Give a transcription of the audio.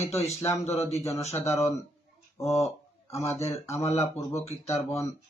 ইসলাম দরদি জনসাধারণ ও আমাদের আমালা পূর্ব কিত্তারবন।